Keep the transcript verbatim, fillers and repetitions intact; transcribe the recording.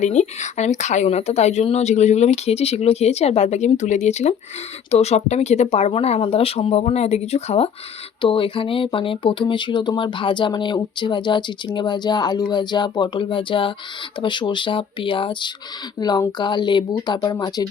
পারিনি আর আমি খাইও না। তো তাই জন্য যেগুলো যেগুলো আমি খেয়েছি সেগুলো খেয়েছি, আর বাদ বাকি আমি তুলে দিয়েছিলাম। তো সবটা আমি খেতে পারবো না, আমার দ্বারা সম্ভব না এত কিছু খাওয়া। তো এখানে মানে প্রথমে ছিল তোমার ভাজা, মানে উচ্ছে ভাজা, চিচিঙ্গে ভাজা, আলু ভাজা, পটল ভাজা, তারপর শসা, পেঁয়াজ, লঙ্কা, লেবু, তারপর মাছের।